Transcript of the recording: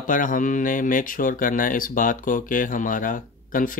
पर हमने make sure करना है इस बात को कि हमारा।